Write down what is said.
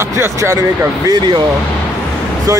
I'm just trying to make a video. So